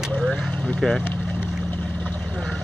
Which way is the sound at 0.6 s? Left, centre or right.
Centre.